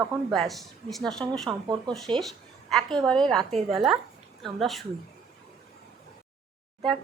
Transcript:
তখন ব্যাস, বিছনার সঙ্গে সম্পর্ক শেষ, একেবারে রাতের বেলা আমরা শুই। দেখ।